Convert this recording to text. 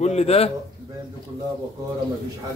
كل ده الباقي دي كلها بكاره، مفيش حاجة.